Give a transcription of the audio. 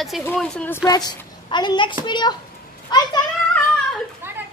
Let's see who wins in this match. And in next video, I'll.